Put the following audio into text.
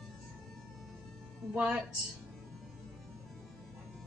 What